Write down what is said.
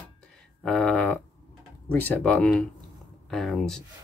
Reset button and